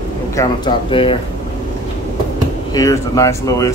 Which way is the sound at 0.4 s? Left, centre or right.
Centre.